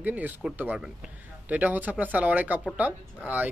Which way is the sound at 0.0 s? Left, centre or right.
Right.